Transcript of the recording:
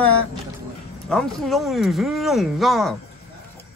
咱们不容易。